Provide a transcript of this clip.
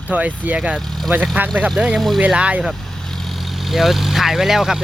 ท่อไอเสียก็ไว้สักพักนะครับเด้อยังมีเวลาอยู่ครับ เดี๋ยวถ่ายไว้แล้วครับ